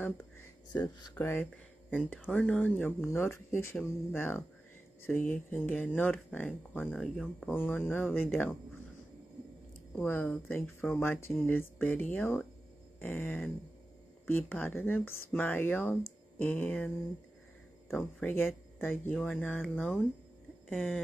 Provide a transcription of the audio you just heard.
Subscribe and turn on your notification bell so you can get notified cuando yo pongo nuevo video. Well, thanks for watching this video, and be positive, smile, and don't forget that you are not alone. And